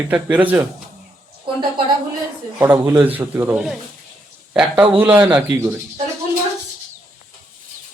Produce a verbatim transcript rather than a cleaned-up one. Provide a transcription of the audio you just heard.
ঠিকঠাক পেরেছো? কোনটা কটা ভুল হয়েছে? কটা ভুল হয়েছে সত্যি কথা বলো। একটাও ভুল হয় না কি করে? তাহলে ফুল মার্কস।